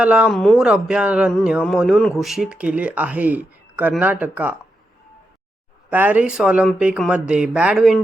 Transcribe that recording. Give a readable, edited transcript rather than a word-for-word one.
ला मोर अभयारण्य म्हणून घोषित केले आहे? कर्नाटका. पॅरिस ऑलिम्पिकमध्ये बॅडमिंटन.